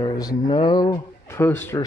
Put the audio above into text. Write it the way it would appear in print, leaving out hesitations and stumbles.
There is no poster